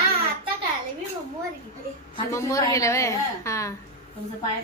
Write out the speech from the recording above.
आता कळाले, मी मम्मीवर गेले. मम्मीवर गेले वय. हा. तुमचं पाय.